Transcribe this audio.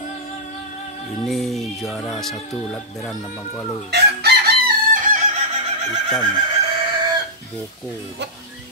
Ini juara 1 Latberan Lambang Kualo. Hitam Boko.